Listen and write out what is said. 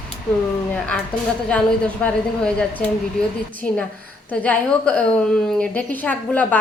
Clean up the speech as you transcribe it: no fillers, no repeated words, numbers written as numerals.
আর তোমরা তো জানোই 10-12 দিন হয়ে যাচ্ছে আমি ভিডিও দিচ্ছি না। তো যাই হোক, ঢেঁকি শাকগুলো।